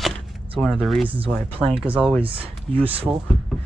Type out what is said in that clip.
It's one of the reasons why a plank is always useful.